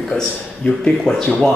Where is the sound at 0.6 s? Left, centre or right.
Left.